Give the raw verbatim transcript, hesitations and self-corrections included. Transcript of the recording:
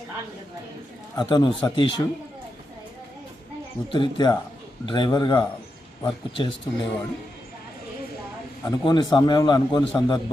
అతను సతీషు వృత్తిరీత్యా డ్రైవర్గా వర్క్ చేస్తుండేవాడు. అనుకోని సమయంలో, అనుకోని సందర్భం.